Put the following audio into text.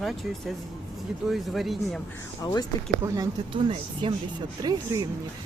Заморачуюся з їдою, з варінням. А ось такі, погляньте, тунець 73 гривні.